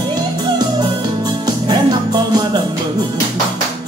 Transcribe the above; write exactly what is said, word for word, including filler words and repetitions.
É na palma da mão.